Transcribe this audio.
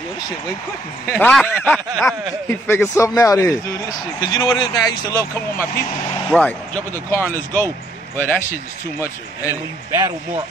Yo, this shit way quicker. He figured something out here. Do this shit. Cause you know what it is, man? I used to love coming with my people. Right. Jump in the car and let's go. But that shit is too much. And when you battle more